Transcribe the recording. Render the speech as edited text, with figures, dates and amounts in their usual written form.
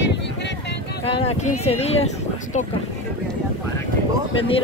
Cada 15 días nos toca venir.